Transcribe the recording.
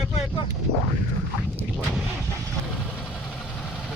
ఎక్కువ.